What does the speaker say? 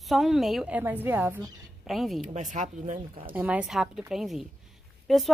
Só um meio é mais viável para envio. É mais rápido, né, no caso. É mais rápido para envio. Pessoal,